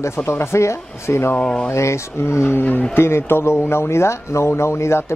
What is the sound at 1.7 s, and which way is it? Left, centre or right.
Speech, left.